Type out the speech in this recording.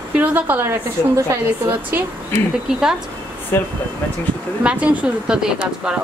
ফিরোজা কালারের একটা সুন্দর শাড়ি দেখতে পাচ্ছি। এটা কি কাজ? সেলফ কাজ, ম্যাচিং সুতো দিয়ে। ম্যাচিং সুতো দিয়ে কাজ করা।